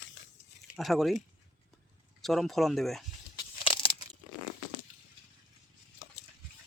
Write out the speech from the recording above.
আশা করি চরম ফলন দেবে।